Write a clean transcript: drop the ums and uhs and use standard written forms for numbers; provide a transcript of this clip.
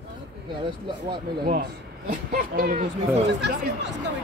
Yeah, let's wipe my lens. What? All of us. That is.